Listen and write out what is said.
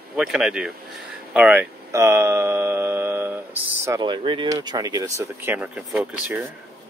What can I do? All right, satellite radio, trying to get it so the camera can focus here.